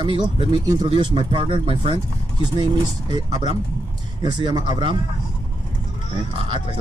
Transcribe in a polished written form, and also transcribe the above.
Amigo, let me introduce my partner, my friend. His name is Abraham. Él se llama Abraham. Traes.